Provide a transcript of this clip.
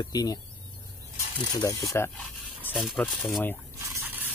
Ini sudah kita semprot semuanya.